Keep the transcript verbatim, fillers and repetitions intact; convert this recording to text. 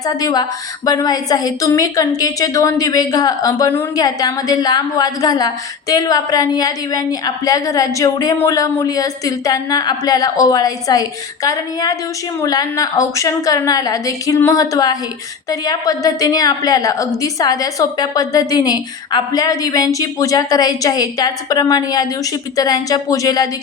दिवा बनवायचा आहे. तुम्ही कणकेचे दोन दिवे घा बनवून घ्या, त्यामध्ये लांब वात घाला, तेल वापरा आणि या दिव्यांनी आपल्या घरात जेवढे मुलं मुली असतील त्यांना आपल्याला ओवाळायचं आहे, कारण या दिवशी मुलांना औक्षण करण्याला देखील महत्त्व आहे. तर या पद्धतीने आपल्याला अगदी साध्या सोप्या पद्धतीने आपल्या दिव्यांची पूजा करायची आहे. त्याचप्रमाणे या दिवशी पितरांच्या पूजेला देखील.